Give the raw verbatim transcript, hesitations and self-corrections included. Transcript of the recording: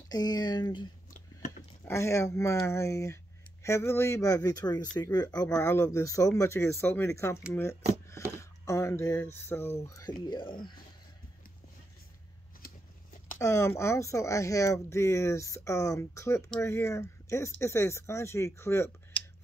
And I have my Heavenly by Victoria's Secret. Oh my, I love this so much. I get so many compliments on this. So yeah. Um, also, I have this um, clip right here. It's, it's a scrunchie clip.